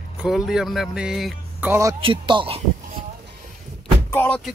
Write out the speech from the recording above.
खोल दी हमने अपनी काला चित्ता, काला चित्ता।